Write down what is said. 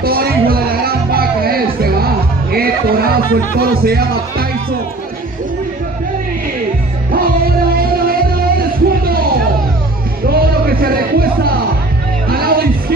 Toro, hijo de la gran vaca este, va. Qué torazo, el toro se llama Tyson. Ahora, ahora, ahora, ahora es cuando. Toro que se recuesta al lado izquierdo.